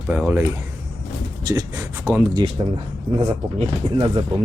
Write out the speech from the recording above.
Olej, czy w kąt gdzieś tam na zapomnienie.